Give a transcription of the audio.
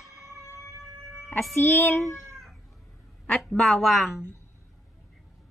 Asin at bawang.